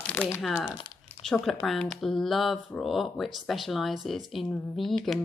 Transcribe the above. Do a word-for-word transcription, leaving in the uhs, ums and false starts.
We have chocolate brand Love Raw, which specialises in vegan.